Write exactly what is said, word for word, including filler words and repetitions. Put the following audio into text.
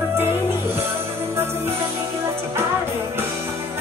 Daily.